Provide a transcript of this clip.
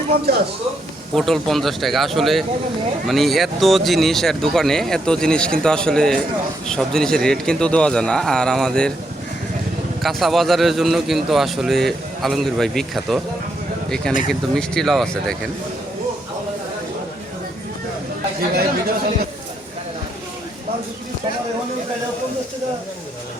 পটল 50 টাকা। আসলে মানে এত জিনিস এর দোকানে, এত জিনিস কিন্তু আসলে সব জিনিসের রেট কিন্তু দেওয়া যায় না। আর আমাদের কাঁচা বাজারের জন্য কিন্তু আসলে আলমগীর ভাই বিখ্যাত। এখানে কিন্তু মিষ্টি লাউ আছে দেখেন। 50 টাকা।